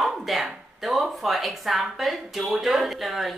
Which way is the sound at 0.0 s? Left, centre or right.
Centre.